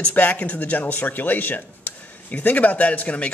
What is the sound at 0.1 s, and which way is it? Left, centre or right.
Speech, left.